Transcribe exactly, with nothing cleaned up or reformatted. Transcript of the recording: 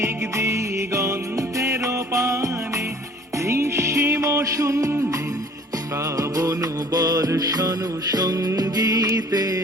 দিগন্তের পানে নিঃসীম শূন্যে শ্রাবণ বর্ষণ সঙ্গীতে।